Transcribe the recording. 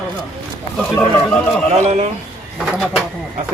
ল, ল, ল।